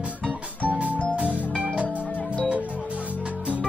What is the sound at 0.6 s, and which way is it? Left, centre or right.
Music, right.